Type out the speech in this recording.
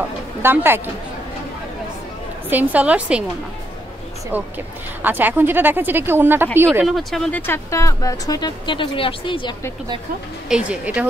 হবে, দামটা একই, সেম সালোয়ার সেম ওড়না। ওকে, আচ্ছা এখন যেটা দেখাচ্ছি এটা কি ওড়নাটা পিওরের? এখানে হচ্ছে আমাদের 4টা 6টা ক্যাটাগরি আসছে। এই যে একটা একটু দেখাও। এই যে এটা।